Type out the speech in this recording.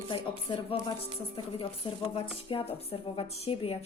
Tutaj obserwować, co z tego wyjdzie, obserwować świat, obserwować siebie, jak